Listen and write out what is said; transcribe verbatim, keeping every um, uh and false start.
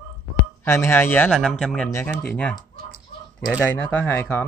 hai mươi hai giá là năm trăm nghìn nha các anh chị nha. Thì ở đây nó có hai khóm.